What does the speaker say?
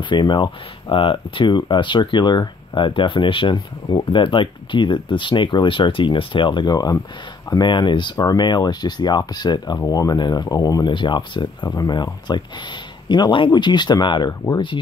Female, to a circular definition that, like, gee, the snake really starts eating its tail. They go, a man is, or a male is just the opposite of a woman, and a woman is the opposite of a male. It's like, you know, language used to matter. Words